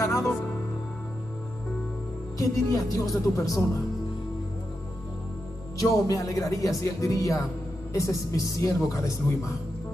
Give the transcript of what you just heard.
Ganado. ¿Qué diría Dios de tu persona? Yo me alegraría si Él diría: ese es mi siervo Cales Luima.